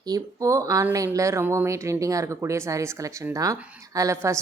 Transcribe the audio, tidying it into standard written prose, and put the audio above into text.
இப்போது ஆன்லைனில் ரொம்பவுமே ட்ரெண்டிங்காக இருக்கக்கூடிய சாரீஸ் கலெக்ஷன் தான். அதில் ஃபஸ்ட்.